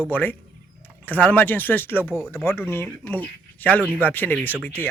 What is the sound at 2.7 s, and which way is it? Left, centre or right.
Speech, left.